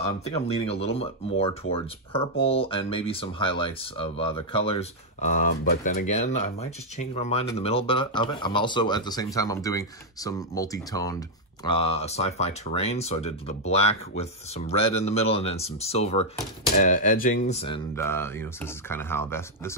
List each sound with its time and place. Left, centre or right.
0.0 s speech: centre